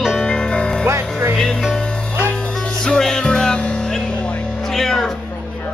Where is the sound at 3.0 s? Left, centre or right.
Centre.